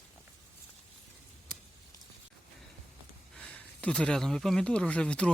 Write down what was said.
Тут рядом і помідори вже відро.